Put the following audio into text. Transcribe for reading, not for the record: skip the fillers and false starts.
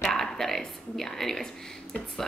Bad that I, yeah, anyways, it's